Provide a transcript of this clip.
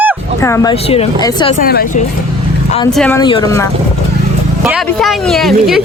Tamam, başlıyorum. Esra, sen de başlıyoruz. Antrenmanı yorumla. Ya bir saniye, video.